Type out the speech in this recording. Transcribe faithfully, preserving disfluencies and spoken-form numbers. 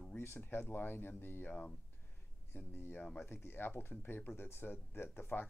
Recent headline in the um, in the um, I think the Appleton paper that said that the Fox.